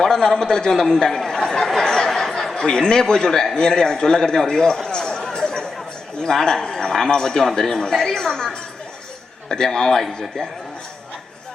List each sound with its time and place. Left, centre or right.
0.0 s a man's voice: centre
4.4 s a sound: centre
6.2 s speech: centre